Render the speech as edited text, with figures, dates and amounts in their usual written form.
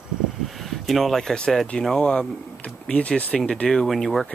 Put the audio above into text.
You know, like I said, you know, the easiest thing to do when you work